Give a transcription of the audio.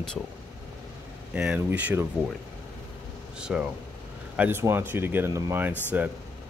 And we should avoid. So I just want you to get in the mindset.